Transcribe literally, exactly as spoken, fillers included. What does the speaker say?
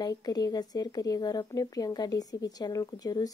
Like करिएगा, share करिएगा और अपने Priyanka D C B channel को जरूर।